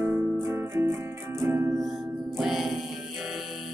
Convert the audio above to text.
Away.